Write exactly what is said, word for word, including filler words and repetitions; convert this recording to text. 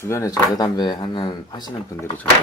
주변에 전자담배 하는 하시는 분들이 정말.